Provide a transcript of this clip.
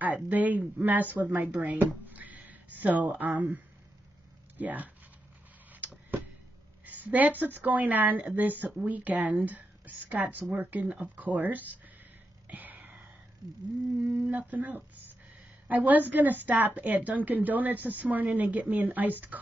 They mess with my brain. So, yeah. So that's what's going on this weekend. Scott's working, of course. Nothing else. I was going to stop at Dunkin' Donuts this morning and get me an iced